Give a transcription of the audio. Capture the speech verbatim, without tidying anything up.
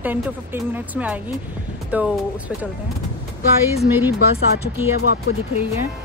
Ten to fifteen minutes में आएगी, तो उस पर चलते हैं। गाइस मेरी बस आ चुकी है, वो आपको दिख रही है।